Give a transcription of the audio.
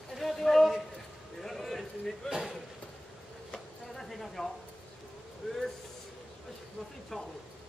いきますよ。よし、まっすぐいっちゃおう。